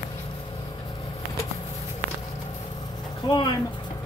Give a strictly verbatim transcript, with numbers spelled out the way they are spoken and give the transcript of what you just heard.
Climb.